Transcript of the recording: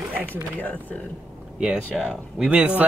Reaction videos too. Yes, y'all. We've been